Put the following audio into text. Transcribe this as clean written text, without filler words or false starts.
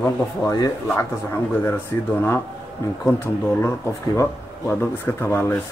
10 qof waaye. Lacagtaas waxaan u gagaarsiin doonaa min $50 qofkiiba. Waa dad iska tabaaleysan.